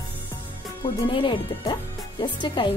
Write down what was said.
പുതിനയില എടുത്തിട്ട് ജസ്റ്റ് കൈ